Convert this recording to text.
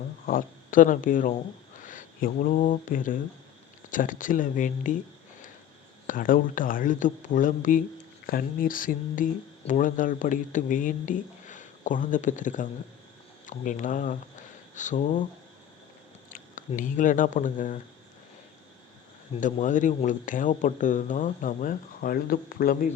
அத்தனை பேரும் எவ்வளோ பேர் சர்ச்சில் வேண்டி கடவுள்கிட்ட அழுது புலம்பி கண்ணீர் சிந்தி முழந்தாள் படியிட்டு வேண்டி குழந்தை பெற்றிருக்காங்க. ஓகேங்களா? ஸோ நீங்களும் என்ன பண்ணுங்கள், இந்த மாதிரி உங்களுக்கு தேவைப்பட்டதுன்னா நாம் அழுது புலம்பி.